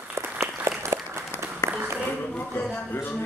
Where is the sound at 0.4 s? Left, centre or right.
Right.